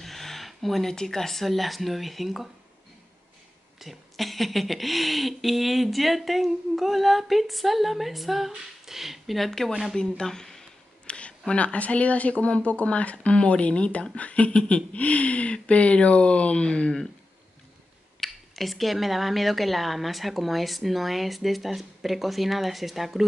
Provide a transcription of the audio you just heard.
Bueno, chicas, son las 9:05. Sí. Y ya tengo la pizza en la mesa. Mirad qué buena pinta. Bueno, ha salido así como un poco más morenita. Pero es que me daba miedo que la masa, como no es de estas precocinadas, está cruda.